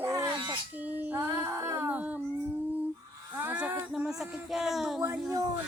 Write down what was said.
Oh, sakit. Ah. Ano, Masakit na masakit yan. Duwan yun.